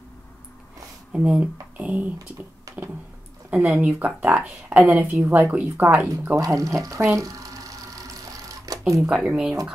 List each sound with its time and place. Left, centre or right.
1.1 s a woman's voice: centre
3.7 s a woman's voice: right
6.3 s speech: right
7.2 s cash register: right
9.1 s speech: centre